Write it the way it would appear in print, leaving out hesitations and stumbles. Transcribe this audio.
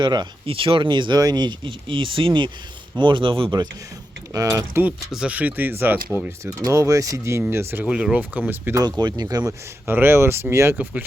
І чорні, і зелені, і сині можна вибрати. Тут зашитий зад повністю, нове сидіння з регулюваннями, з підлокотниками, реверс, м'яко.